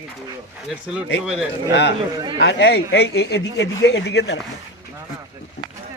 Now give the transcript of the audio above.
হ্যাঁ, আর এই এই এদিকে এদিকে এদিকে দাঁড়া।